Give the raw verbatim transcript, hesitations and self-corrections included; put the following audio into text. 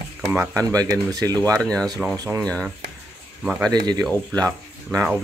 Kemakan bagian besi luarnya, selongsongnya, maka dia jadi oblak. Nah,